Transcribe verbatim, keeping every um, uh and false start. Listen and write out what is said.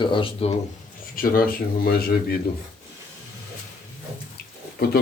Аж до вчорашнього майже обіду. Потім.